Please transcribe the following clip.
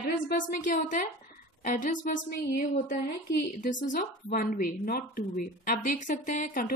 Address bus में क्या होता है? एड्रेस बस में ये होता है कि this is of one way, not two way. आप देख सकते हैं।